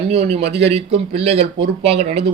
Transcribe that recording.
அந்யோன்யம் அதிகரிக்கும். பிள்ளைகள் பொறுப்பாக நடந்து